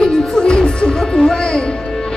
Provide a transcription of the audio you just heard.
You please to look away.